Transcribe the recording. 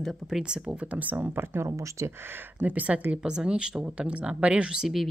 Да, по принципу вы там своему партнеру можете написать или позвонить, что вот там, не знаю, порежу себе.